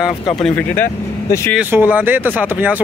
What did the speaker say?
Company fitted ऐ। ते 6 16 दे ते 7 50।